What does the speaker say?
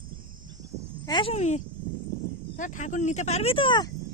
হ্যাঁ সুমি, তোর ঠাকুর নিতে পারবি তো?